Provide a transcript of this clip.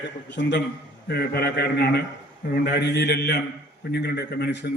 സ്വന്തം പാലാക്കാരനാണ്. അതുകൊണ്ട് ആ രീതിയിലെല്ലാം കുഞ്ഞുങ്ങളുടെയൊക്കെ മനസ്സ്.